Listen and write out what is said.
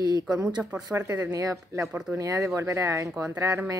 Y con muchos, por suerte, he tenido la oportunidad de volver a encontrarme.